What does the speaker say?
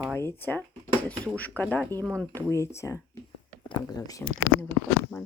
Це сушка, да, і монтується. Так, зовсім там не виходить в мене.